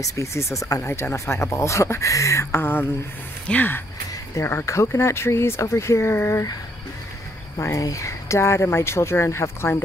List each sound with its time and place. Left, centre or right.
0.0 s speech: left
2.5 s a sound: left
4.4 s speech: left
7.5 s speech: left